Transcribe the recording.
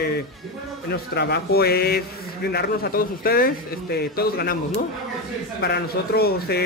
Nuestro trabajo es brindarnos a todos ustedes, todos ganamos, ¿no? Para nosotros.